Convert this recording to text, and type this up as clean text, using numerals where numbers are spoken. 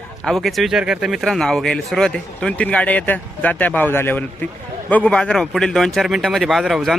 आवकेचा विचार करता मित्रांनो, आवक यायला सुरुवात आहे. दोन तीन गाड्या येत्या जात्या भाव झाल्यावरती. बघू बाजारावर पुढील 2-4 मिनिटांमध्ये बाजारावर जाणून.